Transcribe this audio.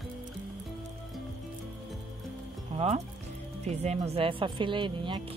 Ó, fizemos essa fileirinha aqui.